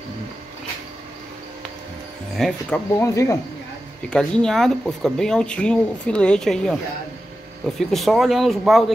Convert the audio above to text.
É, fica bom, fica. Fica alinhado, pô, fica bem altinho o filete aí, ó. Eu fico só olhando os barros.